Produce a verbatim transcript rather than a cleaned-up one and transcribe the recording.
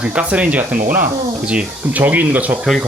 가스레인지 같은 거구나. 그지? 그럼 저기 있는 거 저 벽에.